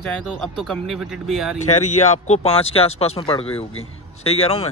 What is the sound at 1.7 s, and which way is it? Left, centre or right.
A man's voice, left.